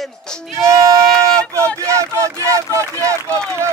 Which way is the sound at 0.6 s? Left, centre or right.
Right.